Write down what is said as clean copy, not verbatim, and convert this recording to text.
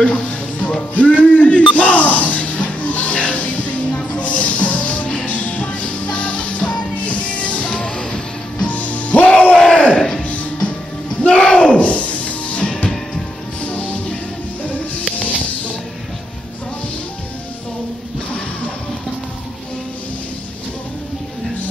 Forward! No!